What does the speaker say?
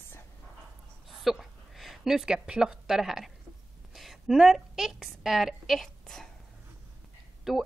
Så, nu ska jag plotta det här. När x är 1, då